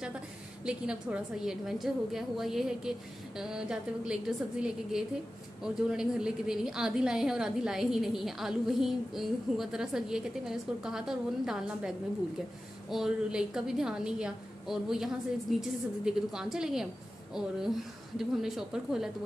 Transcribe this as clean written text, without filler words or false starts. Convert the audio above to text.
था, लेकिन अब थोड़ा सा ये एडवेंचर हो गया। हुआ ये है कि जाते वक्त लेक जो सब्ज़ी लेके गए थे और जो उन्होंने घर लेके देनी थी, आधी लाए हैं और आधी लाए ही नहीं है। आलू वहीं हुआ। दरअसल ये कहते मैंने उसको कहा था और वो ना डालना बैग में भूल गया और लेक का भी ध्यान नहीं गया और वो यहाँ से नीचे से सब्ज़ी दे के दुकान चले गए और जब हमने शॉपर खोला तो।